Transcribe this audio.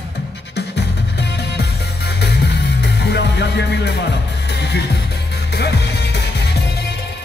כולם, יד ימין למעלה.